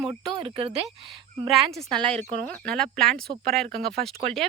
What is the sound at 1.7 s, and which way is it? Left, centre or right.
Speech, centre.